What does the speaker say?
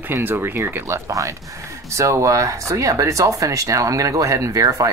Pins over here get left behind. So yeah, but it's all finished now. I'm going to go ahead and verify